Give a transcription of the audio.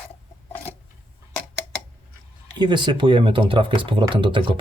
I wysypujemy tą trawkę z powrotem do tego.